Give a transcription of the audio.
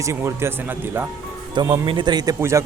मूर्ती असते ना तिला. तर मम्मीने तर इथे पूजा.